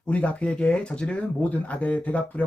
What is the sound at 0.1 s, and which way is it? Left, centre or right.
Speech, left.